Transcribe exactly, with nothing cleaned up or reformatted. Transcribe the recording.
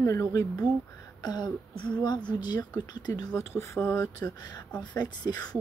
Elle aurait beau euh, vouloir vous dire que tout est de votre faute, en fait c'est faux.